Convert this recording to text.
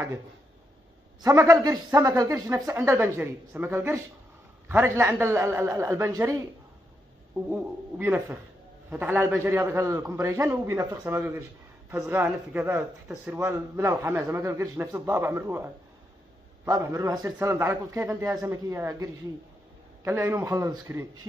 حقه. سمك القرش، سمك القرش نفسه عند البنشري، سمك القرش خرج لعند البنشري وبينفخ، فتح لها البنشري هذاك ال compression وبينفخ سمك القرش، فزغانه في كذا تحت السروال من الحماس. سمك القرش نفسه ضابح من روحه، ضابح من روحه. صرت سلمت عليه قلت كيف انت يا سمكي يا قرشي؟ قال لي اينو محل الايس كريم.